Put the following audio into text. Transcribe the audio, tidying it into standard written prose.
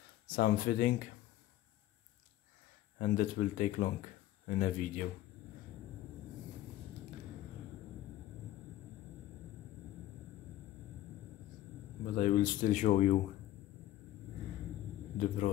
Some fitting, and that will take long in a video. But I will still show you the process.